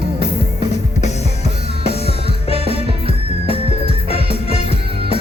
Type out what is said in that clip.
(no speech)